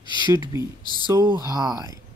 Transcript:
Should be so high.